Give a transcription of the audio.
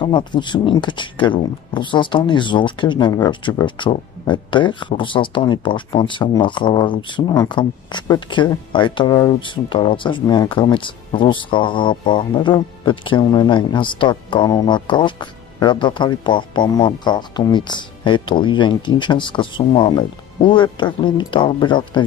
Պատասխանատվություն ինքը չի կրում։ Ռուսաստանի զորքերն են վերջիվերջո այդտեղ, Ռուսաստանի պաշտպանության նախարարությունը անգամ չպետք է հայտարարություն տարածեր, միանգամից ռուս խաղաղապահները պետք է ունենային հստակ կանոնակարգ, հրադադարի պահպանման խախտումից հետո իրենք ինչ են սկսում անել։ Ու այդտեղ լինի տարբերակներ։